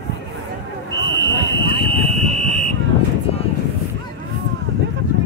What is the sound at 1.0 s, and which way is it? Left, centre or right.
Fire alarm, centre.